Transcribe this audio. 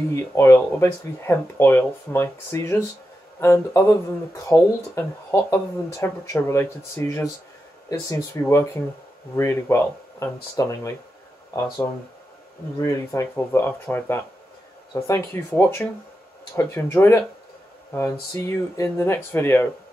oil, or basically hemp oil, for my seizures. And other than the cold and hot, other than temperature related seizures, it seems to be working really well and stunningly. So I'm really thankful that I've tried that. So thank you for watching. Hope you enjoyed it, and see you in the next video.